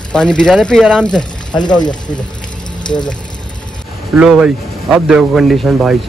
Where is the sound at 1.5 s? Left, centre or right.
Centre.